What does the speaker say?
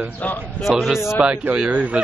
Ils sont juste super curieux, ils veulent.